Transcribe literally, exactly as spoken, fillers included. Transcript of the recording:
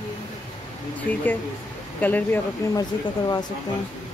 ठीक है। कलर भी आप अपनी मर्ज़ी का करवा सकते हैं।